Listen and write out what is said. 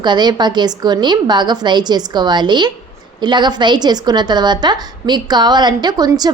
కరివేపాకు వేసుకొని బాగా ఫ్రై చేసుకోవాలి. ఇలాగ ఫ్రై చేసుకున్న తర్వాత మీకు కావాలంటే కొంచెం.